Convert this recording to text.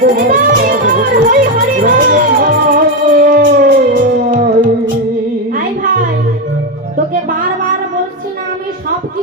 I ভাই, তোকে বারবার বলছি না আমি সব।